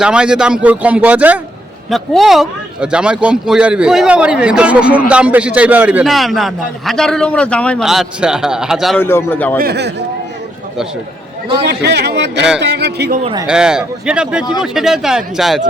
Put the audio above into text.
জামাই যে দাম কম কয়েছে? না, কোক। জামাই কম কই আসবে? কইবা পারিবে। কিন্তু শ্বশুর দাম বেশি চাইবা পারবে না। না না না, হাজার হইলেও আমরা জামাই মানুষ। আচ্ছা, হাজার হইলেও আমরা জামাই মানুষ। দর্শক, তোমার চেয়ে আমার দাম চাওয়াটা ঠিক হবো না। যেটা বেচিব সেটাই চাইছি। চাইছে।